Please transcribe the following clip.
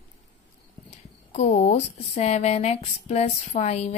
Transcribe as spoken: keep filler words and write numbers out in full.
Cos seven x plus five.